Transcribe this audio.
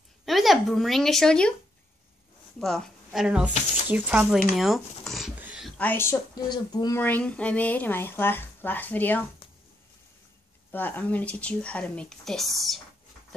Remember that boomerang I showed you? Well, I don't know if you probably knew. There was a boomerang I made in my last video. But I'm going to teach you how to make this.